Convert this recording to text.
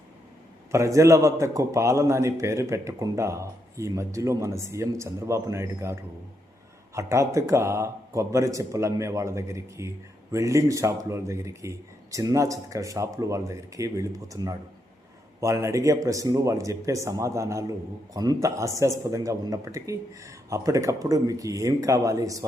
ప్రజల వద్దకు పాలన అని పేరు పెట్టకుండా ఈ మధ్యలో మన సీఎం చంద్రబాబు నాయుడు గారు హఠాత్తుగా కొబ్బరి చిప్పలు అమ్మే వాళ్ళ దగ్గరికి, వెల్డింగ్ షాపుల వాళ్ళ దగ్గరికి, చిన్న చితక షాపుల వాళ్ళ దగ్గరికి వెళ్ళిపోతున్నాడు. వాళ్ళని అడిగే ప్రశ్నలు, వాళ్ళు చెప్పే సమాధానాలు కొంత హాస్యాస్పదంగా ఉన్నప్పటికీ అప్పటికప్పుడు మీకు ఏం కావాలి?